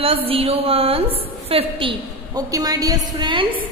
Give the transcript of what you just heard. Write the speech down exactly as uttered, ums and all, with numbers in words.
Plus zero ones fifty. Okay, my dear students.